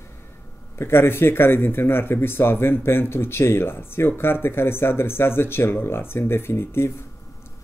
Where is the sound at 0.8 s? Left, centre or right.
Left.